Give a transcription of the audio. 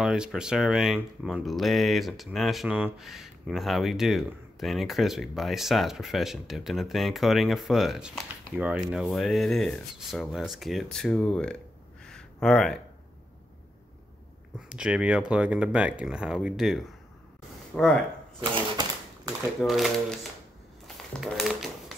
Calories per serving, Mondelez International. You know how we do. Thin and crispy, bite size, perfection, dipped in a thin coating of fudge. You already know what it is. So let's get to it. All right. JBL plug in the back. You know how we do. All right. So we take the Oreos.